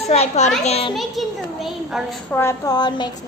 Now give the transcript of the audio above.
Tripod again. Making the rainbow. Our tripod makes.